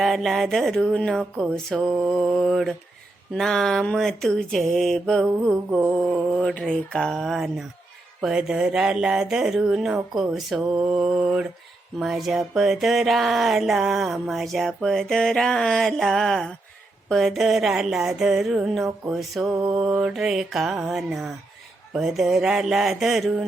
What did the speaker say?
धरू नको सोड, नाम तुझे बहु गोड रे काना, पदराला धरू नको सोड. माझ्या पदराला, माझ्या पदराला, पदराला धरू नको सोड रे काना, पदराला धरू.